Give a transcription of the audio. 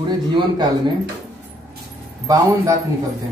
पूरे जीवन काल में 52 दांत निकलते हैं।